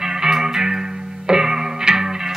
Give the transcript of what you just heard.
(no speech)